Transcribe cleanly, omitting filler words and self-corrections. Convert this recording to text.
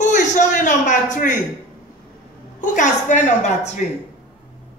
Who will show me number 3? Who can spell number 3?